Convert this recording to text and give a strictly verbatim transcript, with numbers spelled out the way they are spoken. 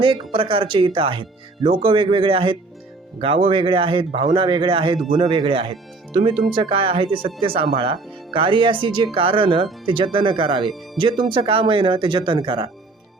अनेक प्रकारचे इथं आहेत. लोक वेगवेगळे आहेत, गावं वेगळे आहेत, भावना वेगळ्या आहेत, गुण वेगळे आहेत. तुम्ही तुमचं काय आहे ते सत्य सांभाळा. कार्यासी जे कारण ते जतन करावे. जे तुमचं काम आहे ना ते जतन करा.